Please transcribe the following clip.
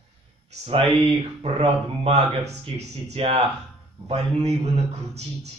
В своих продмаговских сетях вольны вы накрутить.